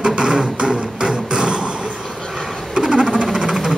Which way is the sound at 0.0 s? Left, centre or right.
Right.